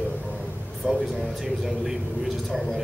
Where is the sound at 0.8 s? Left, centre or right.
Centre.